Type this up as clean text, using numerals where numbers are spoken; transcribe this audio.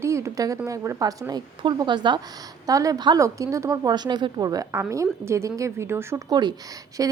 ইউটিউবটাকে তুমি একবারে পার্সোনাল ফুল ফোকাস দাও তাহলে ভালো, কিন্তু তোমার পড়াশোনা এফেক্ট পড়বে। আমি যেদিনকে ভিডিও শ্যুট করি সেদিন।